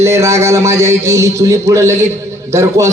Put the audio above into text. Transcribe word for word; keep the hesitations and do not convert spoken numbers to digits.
लय राग आला माझ्या आई गेली चुली पुढे लगेच दरकोळा.